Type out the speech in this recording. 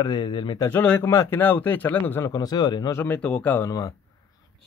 Del metal. Yo los dejo más que nada a ustedes charlando, que son los conocedores, ¿no? Yo meto bocado nomás.